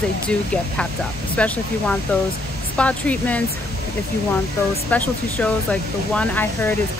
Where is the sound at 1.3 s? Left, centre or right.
Centre.